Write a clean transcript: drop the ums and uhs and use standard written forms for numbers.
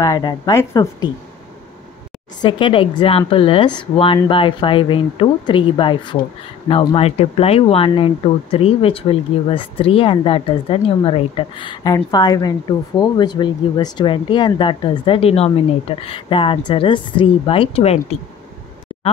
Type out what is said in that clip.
Divided by 50. Second example is 1 by 5 into 3 by 4. Now multiply 1 into 3, which will give us 3, and that is the numerator, and 5 into 4, which will give us 20, and that is the denominator. The answer is 3 by 20.